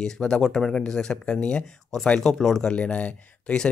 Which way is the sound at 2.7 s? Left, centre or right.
Centre.